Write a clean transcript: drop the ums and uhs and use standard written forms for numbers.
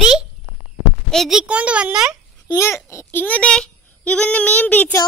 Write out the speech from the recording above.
എഴുതിക്കൊണ്ട് വന്നാൽ ഇങ്ങടെ ഇവന് മീൻ പിടിച്ചോ.